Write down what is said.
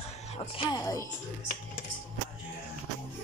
Okay.